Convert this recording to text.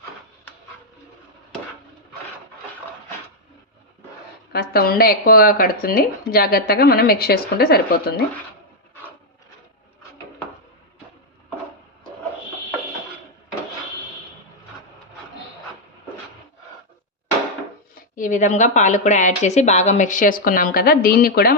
కాస్త ఉండ ఎక్కువగా కడుతుంది, జాగ్రత్తగా మనం మిక్స్ చేసుకుంటే సరిపోతుంది. ఈ విధంగా పాలు కూడా యాడ్ చేసి బాగా మిక్స్ చేసుకున్నాం కదా. దీన్ని కూడా